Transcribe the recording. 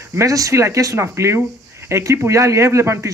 Μέσα στις φυλακές του Ναυπλίου, εκεί που οι άλλοι έβλεπαν τη